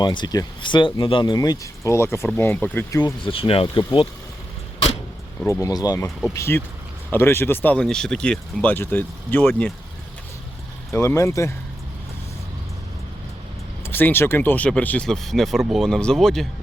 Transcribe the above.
Нюансики. Все на даний мить по лакофарбовому покриттю, зачиняють капот. Робимо з вами обхід. А до речі, доставлені ще такі, бачите, діодні елементи. Все інше, окрім того, що я перечислив, не фарбоване в заводі.